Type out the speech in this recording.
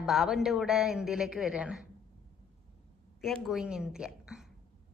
ബാബന്റെ കൂടെ ഇന്ത്യയിലേക്ക് വരികയാണ്. We are going India.